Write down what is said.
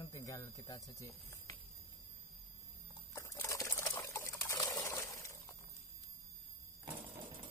Tinggal kita cuci.